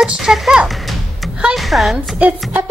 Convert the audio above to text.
Let's check it out. Hi friends, it's